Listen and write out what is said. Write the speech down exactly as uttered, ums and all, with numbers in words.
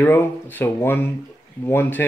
So one, one ten.